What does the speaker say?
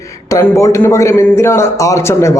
Trent ബോൾട്ടിന് പകരം എന്തിനാണ് ആർച്ചറിനെ?